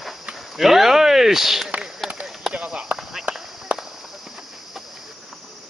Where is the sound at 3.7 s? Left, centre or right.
Right.